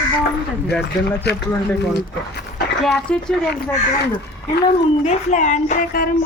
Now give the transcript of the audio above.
బాగుంటుంది. గడ్డల్లో చెప్పులు ఉంటాయి, కొనుక్కో. గ్యాప్ చెట్టు చూడు ఎంత పెద్దగా ఉందో. ఇలా ముందే ప్లాన్ ప్రకారం.